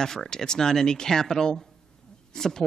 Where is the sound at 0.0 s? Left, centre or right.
Centre.